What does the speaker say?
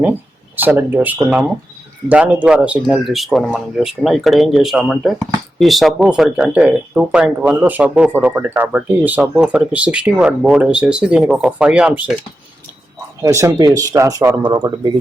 Select చేసుకున్నాము. దాని ద్వారా సిగ్నల్ తీసుకొని మనం చేసుకున్నాం. ఇక్కడ ఏం చేసామంటే ఈ సబ్ ఊఫర్కి, అంటే 2.1లో సబ్ ఊఫర్ ఒకటి కాబట్టి ఈ సబ్ ఊఫర్కి 60 what board వేసేసి దీనికి ఒక 5 amps SMPS transformer ఒకటి.